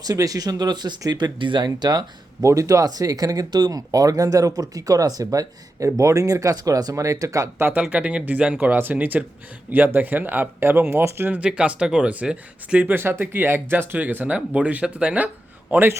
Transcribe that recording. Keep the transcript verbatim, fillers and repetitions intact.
সবচেয়ে বেশি সুন্দর হচ্ছে স্লিপের ডিজাইনটা। বডি তো আছে, এখানে কিন্তু অর্গানজার উপর কি করা আছে ভাই, এর বোর্ডিংয়ের কাজ করা আছে, মানে একটা তাতাল কাটিংয়ের ডিজাইন করা আছে। নিচের ইয়া দেখেন, এবং মসলিনের যে কাজটা করেছে স্লিপের সাথে কি অ্যাডজাস্ট হয়ে গেছে না বডির সাথে, তাই না? অনেক।